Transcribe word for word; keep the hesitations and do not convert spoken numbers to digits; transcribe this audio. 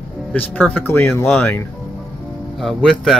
is perfectly in line uh, with that.